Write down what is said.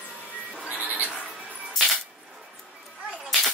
(no speech)